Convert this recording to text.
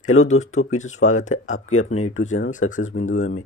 Hello दोस्तों, फिर से स्वागत है आपके अपने YouTube channel success बिंदु में।